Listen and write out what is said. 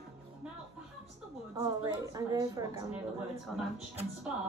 Now, perhaps the woods is the last Oh wait, I'm going for a place you want to hear the gamble. words match and spa.